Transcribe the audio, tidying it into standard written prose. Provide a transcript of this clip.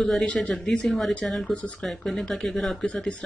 गुजारिश है जल्दी से हमारे चैनल को सब्सक्राइब कर लें ताकि अगर आपके साथ इस।